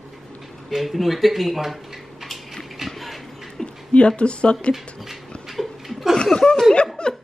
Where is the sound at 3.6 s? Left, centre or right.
Centre.